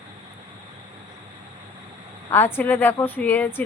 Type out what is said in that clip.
আর ছেলে দেখো শুয়েছিল।